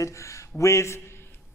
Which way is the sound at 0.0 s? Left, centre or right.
Left.